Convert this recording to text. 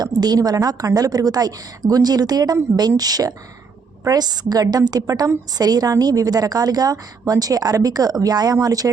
దీని వలన కండలు పెరుగుతాయి. గుంజీలు తీయడం, బెంచ్ ప్రెస్, గడ్డం తిప్పటం, శరీరాన్ని వివిధ రకాలుగా వంచే అరబిక్ వ్యాయామాలు చేయడం.